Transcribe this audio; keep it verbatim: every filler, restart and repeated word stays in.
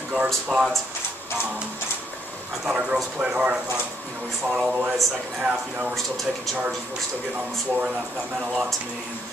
Guard spot. Um, I thought our girls played hard. I thought, you know, we fought all the way second half. You know, we're still taking charges. We're still getting on the floor, and that, that meant a lot to me. And